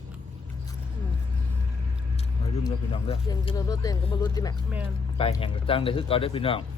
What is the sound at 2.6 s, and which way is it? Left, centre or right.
Speech, centre.